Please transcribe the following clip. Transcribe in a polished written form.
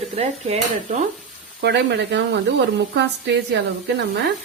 இருக்கிற கேரட்டும் கொடை மிளகாயும் வந்து ஒரு முக்கால் ஸ்டேஜ் அளவுக்கு நம்ம